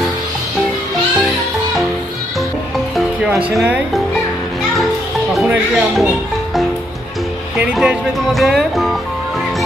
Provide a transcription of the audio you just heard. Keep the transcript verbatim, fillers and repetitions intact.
কেউ আসে নাই? কখন আসবে আম্মু? কে নিতে আসবে তোমাদের?